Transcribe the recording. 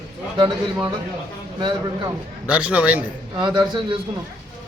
దండపల్లి మండలం, మేదపల్లి గ్రామం. దర్శనం అయింది. దర్శనం చేసుకున్నాం.